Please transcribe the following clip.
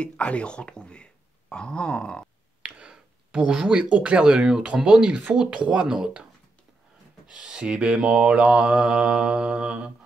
À les retrouver. Ah. Pour jouer au clair de la lune au trombone, il faut trois notes. Si bémol en 1,